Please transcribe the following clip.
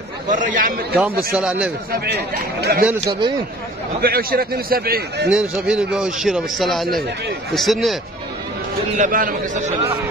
برا يا عم. كم بالصلاة على النبي؟ 70. 72. البيع والشراء 72. 72 البيع والشراء بالصلاة على النبي. والسنة؟ اللبانه ما كسرش.